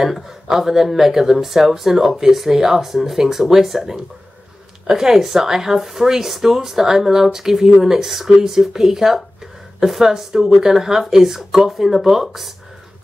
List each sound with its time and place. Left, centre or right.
0.0 s speech: centre